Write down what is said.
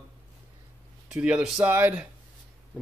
To the other side.